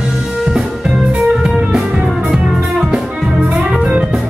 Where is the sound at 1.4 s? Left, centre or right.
Centre.